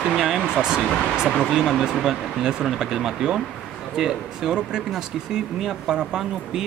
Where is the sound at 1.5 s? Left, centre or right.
Centre.